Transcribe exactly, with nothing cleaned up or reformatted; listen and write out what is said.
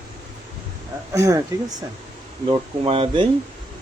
ঠিক আছে, লোড কমায়া দেই।